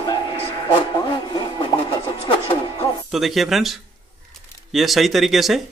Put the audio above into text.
तो देखिए फ्रेंड्स, ये सही तरीके से।